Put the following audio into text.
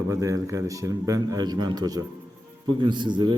Merhaba değerli kardeşlerim, ben Ercüment Hoca. Bugün sizlere